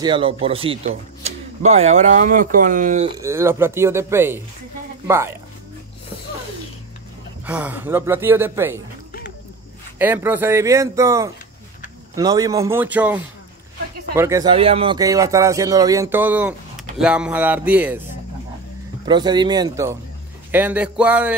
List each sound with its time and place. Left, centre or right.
0.0 s speech: centre
3.2 s speech: centre
7.4 s speech: centre
9.9 s speech: centre
19.0 s speech: centre